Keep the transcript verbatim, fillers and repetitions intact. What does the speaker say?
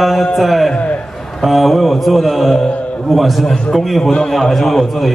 在呃为我做的，不管是公益活动也好，还是为我做的。